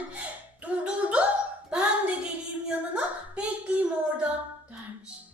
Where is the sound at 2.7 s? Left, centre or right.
Right.